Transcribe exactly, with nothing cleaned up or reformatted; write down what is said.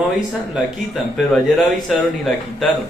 Avisan, la quitan, pero ayer avisaron y la quitaron.